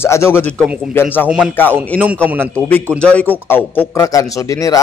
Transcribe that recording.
Adyaw gajud kamo kumpiyansa, human kaon, inom kamo ng tubig. Kun jaw i-Coke, aw Coke ra kan. So dinhi ra.